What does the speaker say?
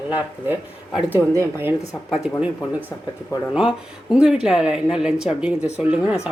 நல்லா இருக்குது. அடுத்து வந்து என் பையனுக்கு சப்பாத்தி போடணும், என் பொண்ணுக்கு சப்பாத்தி போடணும். உங்கள் வீட்டில் என்ன லஞ்ச் அப்படிங்கிறத சொல்லுங்கள். நான்.